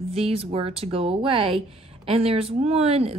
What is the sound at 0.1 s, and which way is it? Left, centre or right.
Speech, right.